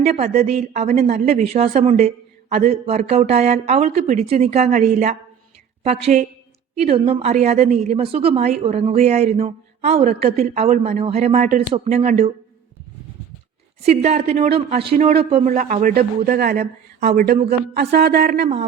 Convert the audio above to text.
തന്റെ പദ്ധതിയിൽ അവന് നല്ല വിശ്വാസമുണ്ട്. അത് വർക്കൗട്ടായാൽ അവൾക്ക് പിടിച്ചു നിൽക്കാൻ കഴിയില്ല. പക്ഷേ ഇതൊന്നും അറിയാതെ നീലിമ സുഖമായി ഉറങ്ങുകയായിരുന്നു. ആ ഉറക്കത്തിൽ അവൾ മനോഹരമായിട്ടൊരു സ്വപ്നം കണ്ടു. സിദ്ധാർത്ഥിനോടും അശ്വിനോടൊപ്പമുള്ള അവളുടെ ഭൂതകാലം. അവളുടെ മുഖം അസാധാരണ.